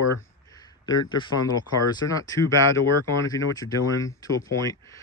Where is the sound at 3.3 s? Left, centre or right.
Centre.